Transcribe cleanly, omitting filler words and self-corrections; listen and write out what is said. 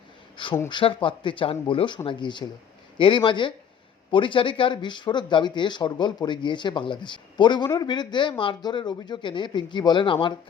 সংসার পাততে চান বলেও শোনা গিয়েছিল। এরই মাঝে পরিচারিকার বিস্ফোরক দাবিতে সরগোল পড়ে গিয়েছে বাংলাদেশে। পরিমণির বিরুদ্ধে মারধরের অভিযোগ এনে পিঙ্কি বলেন, আমার